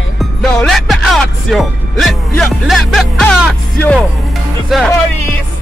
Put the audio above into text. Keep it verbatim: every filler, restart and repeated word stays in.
Now let me ask you. Let, yeah, let me ask you. The Sir. Police.